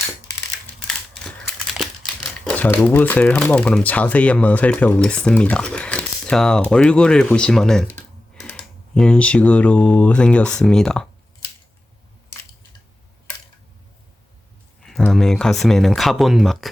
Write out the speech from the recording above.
자, 로봇을 한번 그럼 자세히 한번 살펴보겠습니다. 자, 얼굴을 보시면은 이런 식으로 생겼습니다. 다음에 가슴에는 카본 마크.